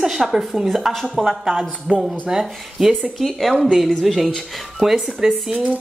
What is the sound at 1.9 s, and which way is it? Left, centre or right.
Speech, right.